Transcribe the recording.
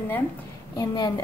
Them. And then